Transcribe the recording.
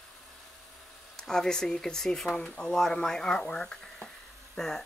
Obviously, you can see from a lot of my artwork that